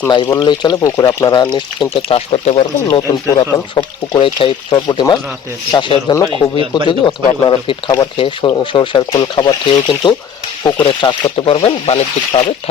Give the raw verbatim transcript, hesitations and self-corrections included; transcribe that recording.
নাই বললেই চলে। পুকুরে আপনারা নিশ্চিন্তে চাষ করতে পারবেন। নতুন পুরাতন সব পুকুরেই থাই সরপুঁটি মাছ চাষের জন্য খুবই উপযোগী। অথবা আপনারা ফিট খাবার খেয়ে, সরষের খোল খাবার খেয়েও কিন্তু পুকুরে চাষ করতে পারবেন বাণিজ্যিকভাবে।